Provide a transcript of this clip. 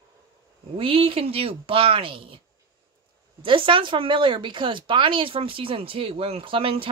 We can do Bonnie. This sounds familiar because Bonnie is from season 2 when